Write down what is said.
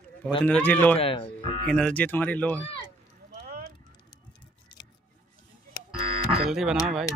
बहुत energy low है, energy तुम्हारी लो है। जल्दी बनाओ भाई।